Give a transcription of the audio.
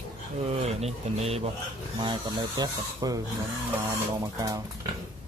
អើយនេះតនេរបស់ម៉ែគាត់នៅផ្ទះគាត់ធ្វើខ្ញុំមកម្ដងមកកាល។